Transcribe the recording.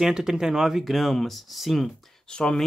139 gramas. Sim, somente.